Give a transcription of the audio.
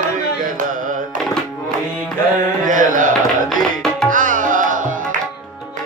जला दी, कोई घर जला दी।